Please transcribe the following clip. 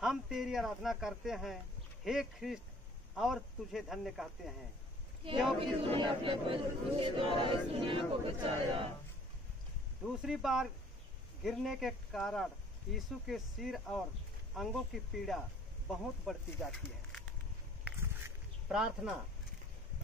हम तेरी आराधना करते हैं हे ख्रिस्त, और तुझे धन्य कहते हैं, क्योंकि तूने अपने पवित्र क्रूस के द्वारा इस दुनिया को बचाया। दूसरी बार गिरने के कारण यीशु के सिर और अंगों की पीड़ा बहुत बढ़ती जाती है। प्रार्थना।